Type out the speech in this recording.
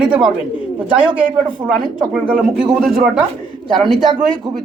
নিতে পারবেন। তো যাই হোক, এই পেয়ারটা full running chocolate colour মুখী কবুতর জোড়াটা যারা নিতে আগ্রহী খুবই।